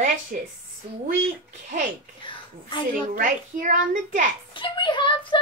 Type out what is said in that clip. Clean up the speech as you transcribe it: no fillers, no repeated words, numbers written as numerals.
Delicious sweet cake sitting right here on the desk. Can we have some?